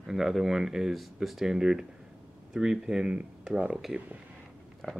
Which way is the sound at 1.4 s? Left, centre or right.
Centre.